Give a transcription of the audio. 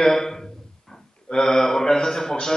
Organizația Focșani.